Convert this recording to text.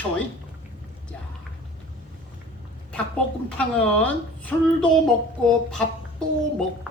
자, 닭볶음탕은 술도 먹고 밥도 먹고.